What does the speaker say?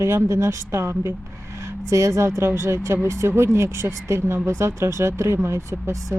Троянди на штамбі. Це я завтра вже, або сьогодні, якщо встигну, або завтра вже отримаю цю посилку.